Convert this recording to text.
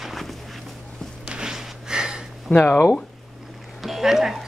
No.